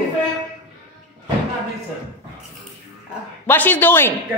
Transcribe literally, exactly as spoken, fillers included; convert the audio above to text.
Not decent. What she's doing?